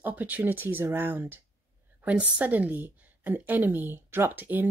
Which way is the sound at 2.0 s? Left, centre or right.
Centre.